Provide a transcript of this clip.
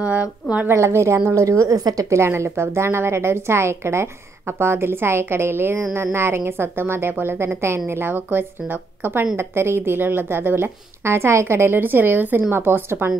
വെള്ളം വരിക എന്നുള്ളൊരു സെറ്റപ്പിലാണല്ലോ. ഇപ്പോൾ ഇതാണ് അവരുടെ ഒരു ചായക്കട. അപ്പോൾ അതിൽ ചായക്കടയിൽ നാരങ്ങ സത്തും അതേപോലെ തന്നെ തേൻനിലാവൊക്കെ വെച്ചിട്ടുണ്ട്. ഒക്കെ പണ്ടത്തെ രീതിയിലുള്ളത്. അതുപോലെ ആ ചായക്കടയിൽ ഒരു ചെറിയൊരു സിനിമ പോസ്റ്റർ.